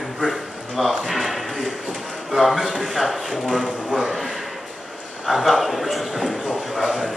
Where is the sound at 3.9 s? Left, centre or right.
Centre.